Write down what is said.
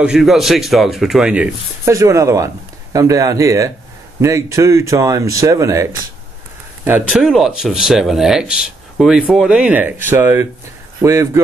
You've got 6 dogs between you. Let's do another one. Come down here. Neg 2 times 7x. Now 2 lots of 7x will be 14x. So we've